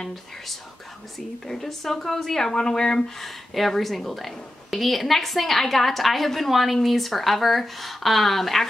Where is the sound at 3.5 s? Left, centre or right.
Centre.